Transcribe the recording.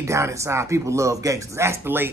Down inside, people love gangsters. Ask the late